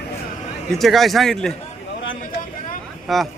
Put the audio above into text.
हिचे काय सांगितले? हा.